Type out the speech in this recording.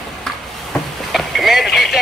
Command to